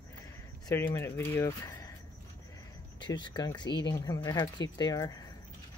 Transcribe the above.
30-minute video of two skunks eating, no matter how cute they are.